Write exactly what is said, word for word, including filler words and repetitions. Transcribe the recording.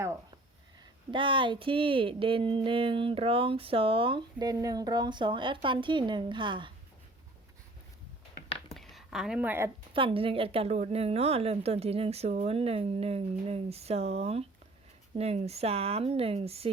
ได้ที่เด่นหนึ่งรองสองเด่นหนึ่งรองสองแอดฟันที่หนึ่งค่ะ อ่าในเมื่อแอดฟันที่หนึ่งแอดกระรูดหนึ่งเนาะเริ่มต้นที่หนึ่งศูนย์หนึ่งหนึ่งหนึ่งสอง หนึ่งสามหนึ่งสี่